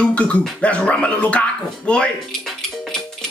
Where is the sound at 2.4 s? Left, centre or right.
Centre.